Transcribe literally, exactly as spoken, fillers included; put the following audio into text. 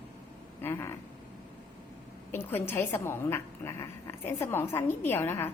นะคะ เป็นคนใช้สมองหนักนะคะ เส้นสมองสั้นนิดเดียวนะคะ